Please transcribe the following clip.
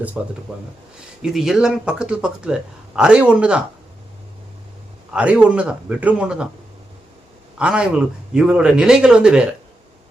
பார்த்துட்டு இருப்பாங்க. இது எல்லாமே பக்கத்தில் பக்கத்தில், அறை ஒன்று தான், அறை ஒன்று தான், பெட்ரூம் ஒன்று தான். ஆனால் இவங்களோட நிலைகள் வந்து வேற.